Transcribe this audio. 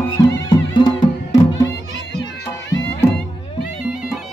(no speech)